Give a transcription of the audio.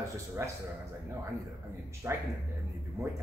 I was just a wrestler, and I was like, no, I need to be striking every day. I need to do Muay Thai.